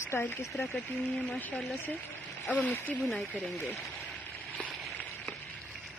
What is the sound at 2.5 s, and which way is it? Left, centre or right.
Speech, left.